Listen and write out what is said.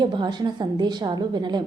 భాషణ సందేశాలు వినలేం.